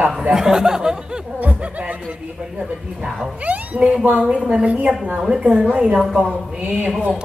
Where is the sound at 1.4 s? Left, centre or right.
Right.